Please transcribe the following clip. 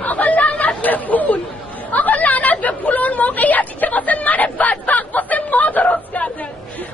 آقا لعنت به پول، آقا لعنت به پول، اون موقعیتی که واسه من بدبخت، واسه ما درست کرده.